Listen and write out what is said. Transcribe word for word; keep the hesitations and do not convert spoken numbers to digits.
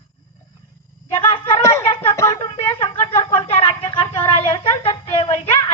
जगात सर्वात जास्त कौटुंबीय संकट जर कोणत्या राज्यकर्त्यावर आले असेल तर ते म्हणजे.